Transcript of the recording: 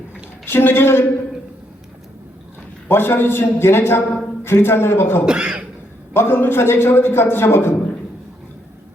Şimdi gelelim başarı için gereken kriterlere bakalım. Bakın lütfen ekrana dikkatlice bakın.